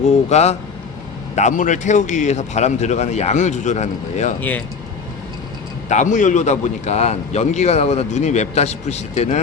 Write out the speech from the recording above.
요거가 나무를 태우기 위해서 바람 들어가는 양을 조절하는 거예요. 예. 나무 연료다 보니까 연기가 나거나 눈이 맵다 싶으실 때는.